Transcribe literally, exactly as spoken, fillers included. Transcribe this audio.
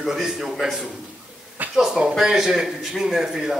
A disznót megszúrtuk. És aztán pezseltük, és mindenféle.